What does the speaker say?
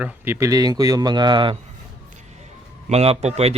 Pipiliin ko yung mga po pwede.